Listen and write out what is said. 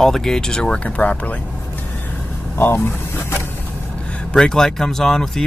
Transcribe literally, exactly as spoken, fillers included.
All the gauges are working properly. Um, brake light comes on with the